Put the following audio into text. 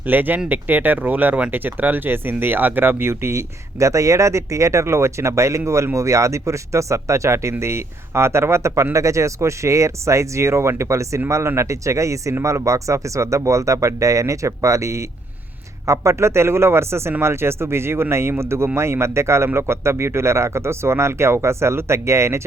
Legend, dictator, ruler వంటి చిత్రాలు చేసింది ఆగ్రా బ్యూటీ. గత ఏడాది థియేటర్లో వచ్చిన బైలింగువల్ మూవీ ఆదిపురుష్తో సత్తా చాటింది. ఆ తర్వాత పండగ చేసుకో, share, size zero వంటి పలు సినిమాల్లో నటించగా ఈ సినిమాలు బాక్సాఫీస్ వద్ద బోల్తా పడ్డాయని చెప్పాలి. అప్పట్లో తెలుగులో వరుస సినిమాలు చేస్తూ బిజీగున్న ఈ ముద్దుగుమ్మ ఈ మధ్యకాలంలో కొత్త బ్యూటీల రాకతో సోనాల్కి అవకాశాలు తగ్గాయని.